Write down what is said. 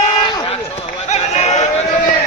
400, 425.